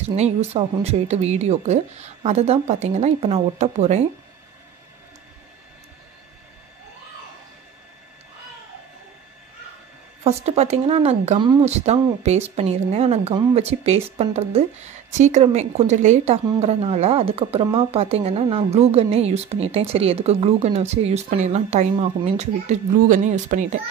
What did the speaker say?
Use ஆகும்னு சொல்லிட்டு வீடியோக்கு அதை தான் பார்த்தீங்கன்னா இப்போ நான் ஒட்ட போகிறேன். ஃபஸ்ட்டு பார்த்தீங்கன்னா நான் கம் வச்சு தான் பேஸ்ட் பண்ணியிருந்தேன். ஆனால் கம் வச்சு பேஸ்ட் பண்ணுறது சீக்கிரமே கொஞ்சம் லேட் ஆகுங்கிறனால அதுக்கப்புறமா பார்த்தீங்கன்னா நான் க்ளூ கன்னே யூஸ் பண்ணிட்டேன். சரி, எதுக்கு க்ளூ கன்னை வச்சு யூஸ் பண்ணிடலாம், டைம் ஆகுமேன்னு சொல்லிட்டு க்ளூ கன்னே யூஸ் பண்ணிட்டேன்.